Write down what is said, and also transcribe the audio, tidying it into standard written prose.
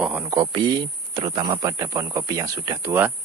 Pohon kopi, terutama pada pohon kopi yang sudah tua.